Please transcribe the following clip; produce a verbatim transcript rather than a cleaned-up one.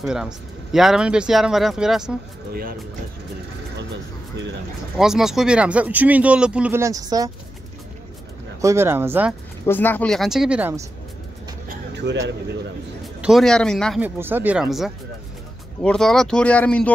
Beramiz. Yarmini bersa, yarim variant qilib berasizmi? Yarim olmaz qo'yib beramiz. Ozmoz qo'yib beramiz. uch ming dollar puli bilan chiqsa qo'yib beramiz, a? O'zi naqd pulga qanchaga beramiz? To'rt yarim ming beraveramiz. To'rt yarim ming naqd bo'lsa beramiz, a? O'rtoqlar, to'rt yarim ming.